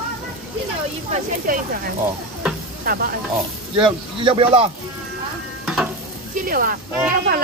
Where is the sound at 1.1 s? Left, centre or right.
Right.